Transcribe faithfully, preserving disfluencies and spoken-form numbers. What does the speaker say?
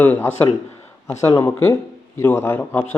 அசல் அசல் நமக்கு இருபதாயிரம். ஆப்ஷன்.